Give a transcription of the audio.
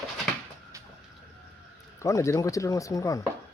কর না, যেরকম করছিল ওরকম স্পিন কর না।